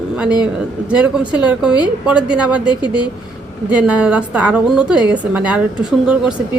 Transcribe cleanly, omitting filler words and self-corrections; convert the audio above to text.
মানে যেরকম ছিল এরকমই। পরের দিন আবার দেখি দিই যে না, রাস্তা আরও উন্নত হয়ে গেছে, মানে আরও একটু সুন্দর করছে।